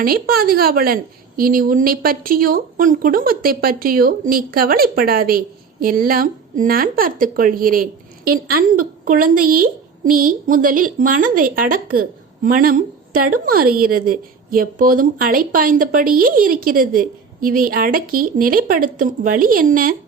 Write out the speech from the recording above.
நானே பாதுகாவலன். இனி உன்னை பற்றியோ உன் குடும்பத்தை பற்றியோ நீ கவலைப்படாதே. எல்லாம் நான் பார்த்துக் கொள்கிறேன். என் அன்பு குழந்தையே, நீ முதலில் மனதை அடக்கு. மனம் தடுமாறுகிறது, எப்போதும் அலைப்பாய்ந்தபடியே இருக்கிறது. இதை அடக்கி நிலைப்படுத்தும் வழி என்ன?